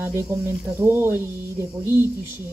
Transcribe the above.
dei commentatori, dei politici.